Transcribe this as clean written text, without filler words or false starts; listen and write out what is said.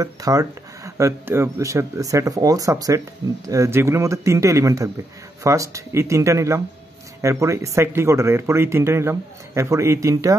Third set of all subset যেগুলোর মধ্যে তিনটে এলিমেন্ট থাকবে। ফার্স্ট এই তিনটা নিলাম, এরপরে সাইক্লিক অর্ডারে, এরপরে এই তিনটা নিলাম, এরপরে এই তিনটা।